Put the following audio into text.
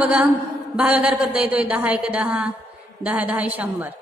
बघा, भागाकार करता येतोय. 10 एक 10, 10 10 100.